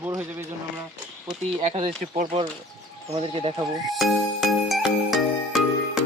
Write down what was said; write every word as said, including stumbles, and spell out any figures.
Bore হয়ে যাবে, এই জন্য আমরা প্রতি এক হাজার স্টেপ পর পর তোমাদেরকে দেখাবো।